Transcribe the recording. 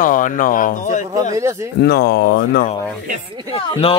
No, no. Si es por familia, sí. No, no. No.